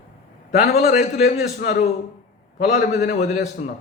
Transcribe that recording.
దానివల్ల రైతులు ఏం చేస్తున్నారు? పొలాల మీదనే వదిలేస్తున్నారు.